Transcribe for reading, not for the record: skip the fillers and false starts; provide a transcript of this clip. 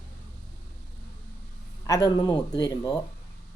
അതൊന്ന് മൂത്ത് വരുമ്പോൾ